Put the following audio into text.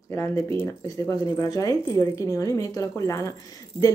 Grande Pina. Questi qua sono i braccialetti, gli orecchini non li metto, la collana del